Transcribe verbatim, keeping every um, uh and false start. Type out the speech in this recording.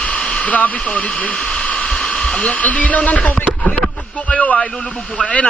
Grabe, solid, men. Ang, ang linaw ng tubig. Ilulubog ko kayo ha, ilulubog ko kayo. Ayan.